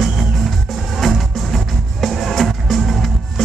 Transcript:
(no speech)